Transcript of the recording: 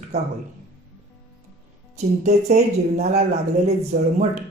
सुटका होईल. चिंतेचे जीवनाला लागलेले जळमट.